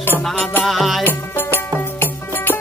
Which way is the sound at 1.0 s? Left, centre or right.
Left.